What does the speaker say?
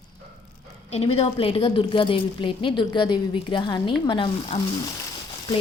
ఎనిమిదవ ప్లేట్గా దుర్గాదేవి ప్లేట్ని, దుర్గాదేవి విగ్రహాన్ని మనం.